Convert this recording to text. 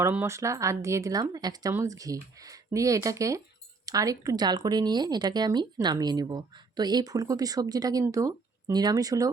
গরম মশলা আর দিয়ে দিলাম 1 চামচ ঘি। দিয়ে এটাকে আর একটু জাল করে নিয়ে এটাকে আমি নামিয়ে নেব। তো এই ফুলকপির সবজিটা কিন্তু নিরামিষ হলেও।